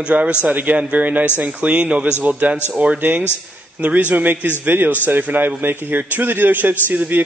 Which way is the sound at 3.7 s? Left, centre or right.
Right.